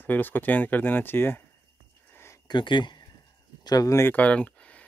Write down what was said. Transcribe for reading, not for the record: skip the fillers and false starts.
फिर उसको चेंज कर देना चाहिए, क्योंकि चलने के कारण।